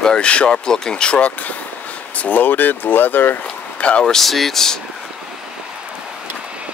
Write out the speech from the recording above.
Very sharp looking truck. It's loaded, leather, power seats.